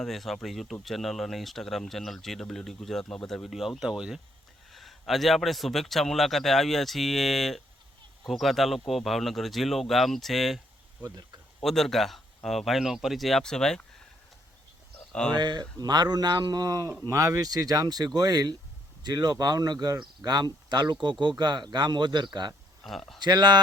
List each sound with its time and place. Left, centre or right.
0.0 s speech: centre
11.0 s speech: right
11.6 s speech: centre
15.4 s speech: right
22.8 s speech: centre
23.2 s speech: right